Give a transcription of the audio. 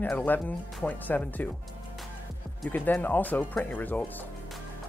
At 11.72. You can then also print your results.